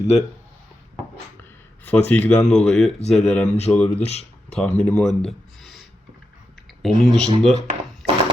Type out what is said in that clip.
Fatigue'den dolayı zedelenmiş olabilir. Tahminim o yönde. Onun dışında.